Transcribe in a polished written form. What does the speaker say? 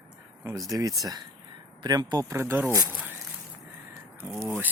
Ось дивіться, прям попри дорогу. Ось.